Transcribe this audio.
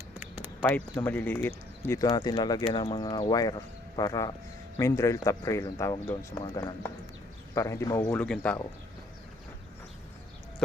Pipe na maliliit. Dito natin lalagyan ng mga wire para main rail, top rail ang tawag doon sa mga ganan. Para hindi mahuhulog yung tao.